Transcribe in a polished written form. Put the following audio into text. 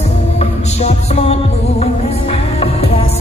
Sharp, smart moves.